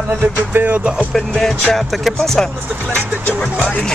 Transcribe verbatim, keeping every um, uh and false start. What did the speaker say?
Finally reveal the open end chapter. ¿Qué pasa?